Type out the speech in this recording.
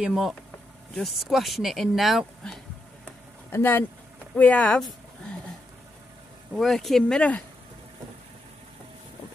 Up, just squashing it in now, and then we have a working mirror.